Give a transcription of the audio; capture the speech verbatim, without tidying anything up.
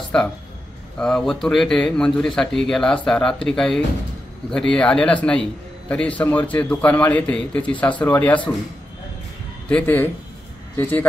असता ओतूर येथे मंजुरीसाठी गेला असता रात्री काही घरी आलेलाच नाही. तरी समोरचे दुकानमाळ येथे त्याची सासरवाडी असून तेथे त्याची.